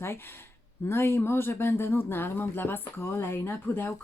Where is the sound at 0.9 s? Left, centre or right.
Left.